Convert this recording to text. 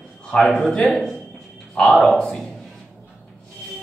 Hydrogen R oxygen.